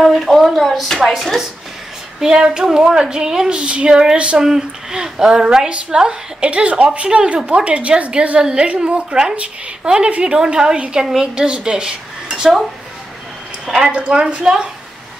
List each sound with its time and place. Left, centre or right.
0.0 s speech: centre
2.1 s child singing: centre
2.5 s a woman's voice: centre
13.7 s a woman's voice: centre
13.9 s a woman's voice: right
14.4 s a woman's voice: centre